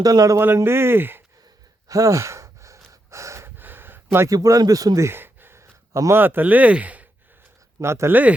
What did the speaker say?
గంటలు నడవాలండి. నాకు ఇప్పుడు అనిపిస్తుంది, అమ్మా తల్లి, నా తల్లి.